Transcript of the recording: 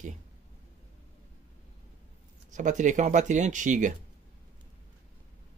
Essa bateria aqui é uma bateria antiga.